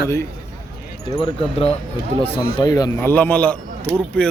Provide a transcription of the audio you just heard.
అది దేవరకద్ర ఎద్దుల సంత. ఇక్కడ నల్లమల తూర్పు.